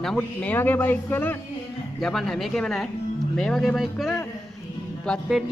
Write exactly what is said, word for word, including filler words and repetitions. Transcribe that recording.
නමුත් මේ වගේ බයික් වල ජපන් හැම එකේම නෑ. මේ වගේ බයික් වල ක්ලච් ප්ලේට්.